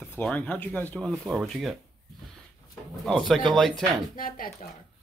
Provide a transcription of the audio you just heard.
The flooring, how'd you guys do on the floor? What'd you get? Oh, it's like a light tan. It's not that dark.